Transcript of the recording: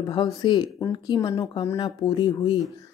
प्रभाव से उनकी मनोकामना पूरी हुई।